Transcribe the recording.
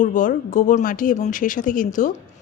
উর্বর গোবর মাটি এবং সেই সাথে কিন্তু